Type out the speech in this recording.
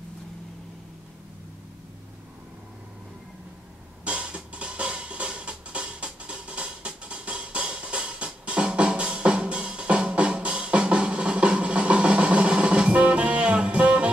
(no speech)